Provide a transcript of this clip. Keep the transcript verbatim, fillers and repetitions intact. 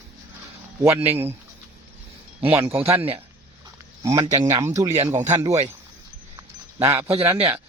วันหนึ่ง หม่อนของท่านเนี่ย มันจะหงำทุเรียนของท่านด้วย นะเพราะฉะนั้นเนี่ย